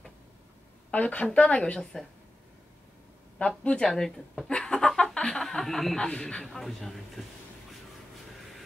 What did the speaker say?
아주 간단하게 오셨어요. 나쁘지 않을 듯. 나쁘지 않을 듯.